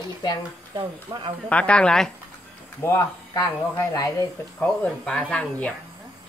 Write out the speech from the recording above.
อีแปง เจ้ามาเอา ปลาก้างหลาย บ่ ก้างบ่ค่อยหลายเลย เขาเอิ้นปลาช้างเหยียบ